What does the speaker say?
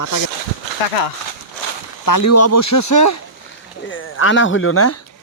কাকা তালিও অবশেষে আনা হইলো না।